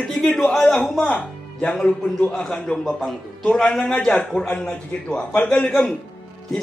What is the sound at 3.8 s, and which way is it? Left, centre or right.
A man's voice, centre.